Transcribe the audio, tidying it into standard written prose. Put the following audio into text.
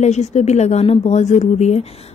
Lashes पे भी लगाना बहुत ज़रूरी है।